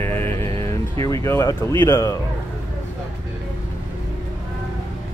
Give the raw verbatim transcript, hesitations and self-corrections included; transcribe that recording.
And here we go out to Lido.